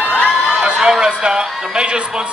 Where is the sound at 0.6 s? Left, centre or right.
Centre.